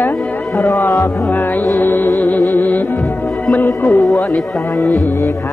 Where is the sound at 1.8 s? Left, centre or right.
Left.